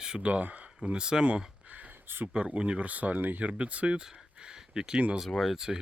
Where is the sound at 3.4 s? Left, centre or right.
Right.